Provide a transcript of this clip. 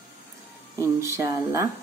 ഇൻഷാ അല്ലാ.